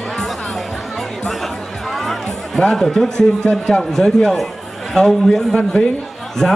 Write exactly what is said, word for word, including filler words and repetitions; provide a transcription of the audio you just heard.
Ban tổ chức xin trân trọng giới thiệu ông Nguyễn Văn Vĩnh, giáo.